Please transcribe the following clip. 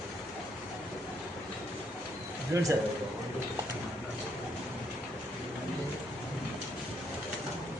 చూడండి సార్.